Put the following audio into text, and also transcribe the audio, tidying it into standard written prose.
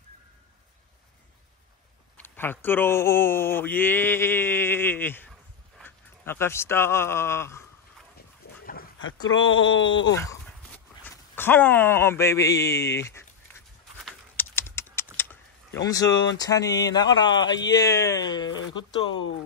밖으로, 예, 나갑시다. 밖으로. Come on, baby. 용순, 찬이 나와라. 예, good.